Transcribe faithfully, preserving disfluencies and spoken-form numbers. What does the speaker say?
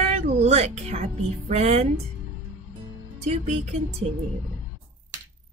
Look, happy friend. To be continued.